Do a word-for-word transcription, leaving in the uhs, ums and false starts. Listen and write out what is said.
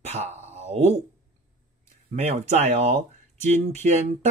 跑，没有在哦。今天。